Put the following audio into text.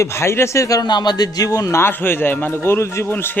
ভাইরাসের কারণে আমাদের জীবন নাশ হয়ে যায়, মানে গরুর জীবন।